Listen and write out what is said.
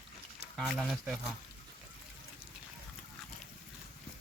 कांदा नुसतं खा.